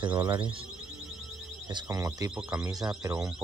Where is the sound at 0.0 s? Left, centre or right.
Centre.